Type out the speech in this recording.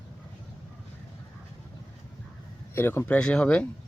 এরকম ফ্রেশই হবে।